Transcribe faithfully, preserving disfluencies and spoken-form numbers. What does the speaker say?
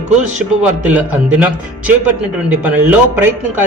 శుభవార్తలు అందిన చేపట్టినటువంటి పనుల్లో ప్రయత్నం.